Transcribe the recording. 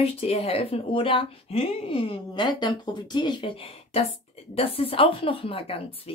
Möchte ihr helfen oder, ne, dann profitiere ich vielleicht. Das ist auch nochmal ganz wichtig.